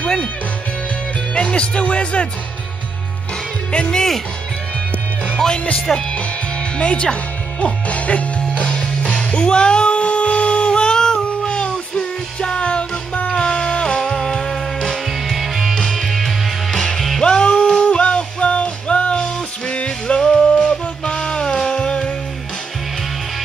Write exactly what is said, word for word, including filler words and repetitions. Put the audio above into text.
And Mister Wizard and me. I'm Mister Major. Oh, hey. Whoa, whoa, whoa, sweet child of mine. Whoa, whoa, whoa, whoa, sweet love of mine.